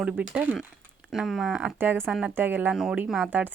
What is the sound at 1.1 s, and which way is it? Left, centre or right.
Speech, centre.